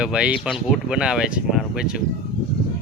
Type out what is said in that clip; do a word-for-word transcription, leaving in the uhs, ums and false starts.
ભાઈ પણ બૂટ બનાવે છે મારું બચ્ચું.